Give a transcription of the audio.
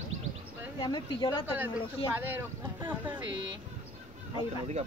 Ya me pilló la tecnología. Sí. Ahí va.